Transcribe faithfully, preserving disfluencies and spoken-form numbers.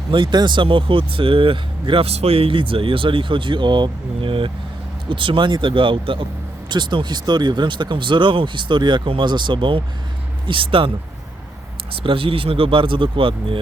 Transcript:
No i ten samochód y, gra w swojej lidze, jeżeli chodzi o y, utrzymanie tego auta, o czystą historię, wręcz taką wzorową historię, jaką ma za sobą i stan. Sprawdziliśmy go bardzo dokładnie.